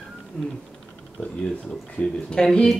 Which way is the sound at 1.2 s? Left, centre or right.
Left.